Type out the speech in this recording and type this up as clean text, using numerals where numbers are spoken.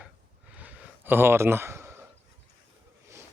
Гарна.